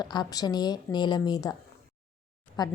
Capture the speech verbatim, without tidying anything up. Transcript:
Option A నేల మీద.